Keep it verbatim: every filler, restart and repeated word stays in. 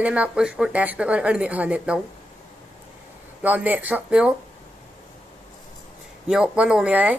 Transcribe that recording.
मैं आपको इसको टेस्ट कर दिखा देता हूँ। तो आप देख सकते हो ये ओपन हो गया है।